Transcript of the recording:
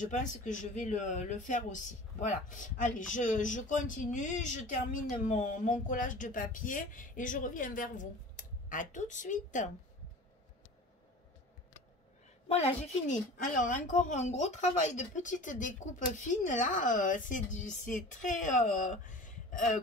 Je pense que je vais le faire aussi. Voilà. Allez, je continue, je termine mon collage de papier et je reviens vers vous. À tout de suite. Voilà, j'ai fini. Alors, encore un gros travail de petite découpe fine. Là, c'est très...